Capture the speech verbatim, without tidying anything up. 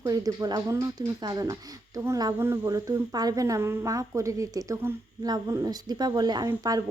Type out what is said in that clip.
করে দেবো লাবণ্য, তুমি কাঁদো না। তখন লাবণ্য বলে, তুমি পারবে না মা করে দিতে। তখন লাবণ্য দীপা বলে, আমি পারবো।